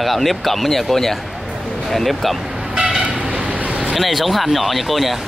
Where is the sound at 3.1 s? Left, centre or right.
Right.